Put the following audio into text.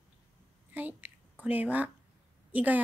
はい、これは伊賀。